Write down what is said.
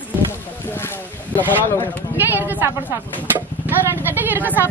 இங்கே இருக்கு சாப்பாடு சாப்பிடுவோம். நான் ரெண்டு தட்டுக்கு இருக்க.